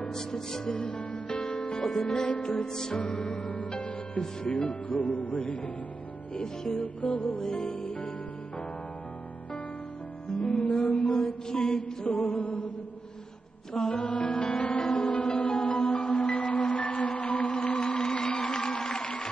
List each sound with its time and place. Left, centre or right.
0.1 s music: centre
0.7 s music: left
2.2 s mantra: left
2.6 s music: centre
3.0 s mantra: left
3.4 s music: left
6.7 s music: left
10.6 s music: left
11.5 s mantra: left
12.1 s music: left
13.9 s music: left
17.7 s music: left
18.5 s music: left
19.0 s music: left